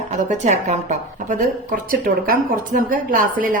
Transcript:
അതൊക്കെ ചേർക്കാം കേട്ടോ. അപ്പൊ അത് കുറച്ചിട്ട് കൊടുക്കാം. കുറച്ച് നമുക്ക് ഗ്ലാസ്സിൽ.